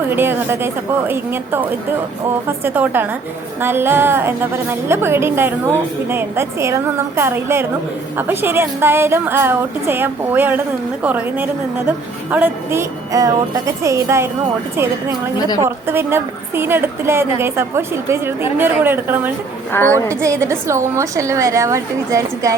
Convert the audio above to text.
പേടിയായിരുന്നു കേട്ടോ ഗൈസ്. അപ്പോൾ ഇങ്ങനത്തെ ഇത് ഫസ്റ്റത്തെ വോട്ടാണ്. നല്ല എന്താ പറയുക, നല്ല പേടി ഉണ്ടായിരുന്നു. പിന്നെ എന്താ ചെയ്യണമെന്ന് നമുക്കറിയില്ലായിരുന്നു. അപ്പോൾ ശരി, എന്തായാലും വോട്ട് ചെയ്യാൻ പോയി. അവിടെ നിന്ന് കുറേ നേരം നിന്നതും അവിടെ എത്തി വോട്ടൊക്കെ ചെയ്തായിരുന്നു. വോട്ട് ചെയ്തിട്ട് ഞങ്ങളിങ്ങനെ പുറത്ത് വരുന്ന സീൻ എടുത്തില്ലായിരുന്നു ഗൈസ്. അപ്പോൾ ശില്പേച്ചിയെടുത്ത് ഇന്നൊരു കൂടെ എടുക്കണം വേണ്ടിയിട്ട് വോട്ട് ചെയ്തിട്ട് സ്ലോ മോഷനിൽ വരാൻ വേണ്ടിയിട്ട് വിചാരിച്ചു.